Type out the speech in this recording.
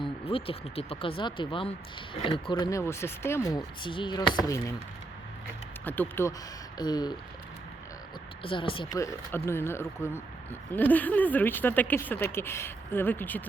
Витягнути, показати вам кореневу систему цієї рослини. Тобто, от зараз я одною рукою незручно таки все-таки виключити.